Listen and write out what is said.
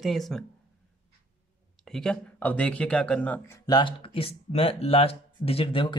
हैं इसमें, ठीक है। अब देखिए क्या करना, लास्ट इसमें लास्ट डिजिट देखो।